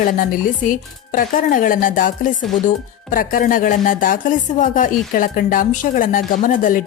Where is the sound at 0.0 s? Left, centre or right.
Left.